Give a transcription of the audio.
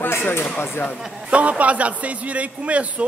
É isso aí, rapaziada. Então, rapaziada, vocês viram aí, começou.